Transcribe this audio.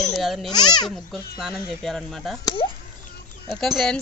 కదా, నీళ్ళు పెట్టి ముగ్గురు స్నానం చేయాలన్నమాట. Okay friends.